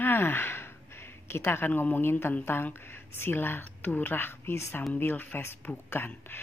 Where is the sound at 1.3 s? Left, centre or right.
Left.